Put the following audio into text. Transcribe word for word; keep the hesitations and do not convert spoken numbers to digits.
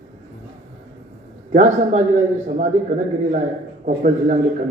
त्या संभाजीराजाची समाधी कनकगिरीला आहे, कोप्पल जिल्ह्यामध्ये.